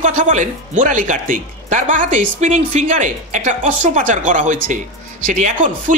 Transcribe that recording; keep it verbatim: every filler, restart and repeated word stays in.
কথা বলেন মুরালি কার্তিক। তার বাহাতে স্পিনিং ফিঙ্গারে একটা অস্ত্রোপচার করা হয়েছে, সেটি এখন ফুল।